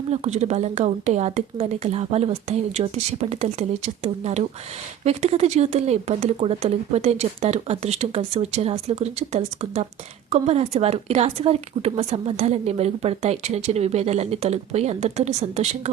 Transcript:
కుజుడు బలంగా ఉంటే ఆర్థికంగా అనేక లాభాలు వస్తాయని జ్యోతిష్య పండితులు తెలియజేస్తూ ఉన్నారు. వ్యక్తిగత జీవితంలో ఇబ్బందులు కూడా తొలగిపోతాయని చెప్తారు. అదృష్టం కలిసి వచ్చే రాశుల గురించి తెలుసుకుందాం. కుంభరాశి వారు. ఈ రాశి వారికి కుటుంబ సంబంధాలన్నీ మెరుగుపడతాయి. చిన్న చిన్న విభేదాలన్నీ తొలగిపోయి అందరితోనూ సంతోషంగా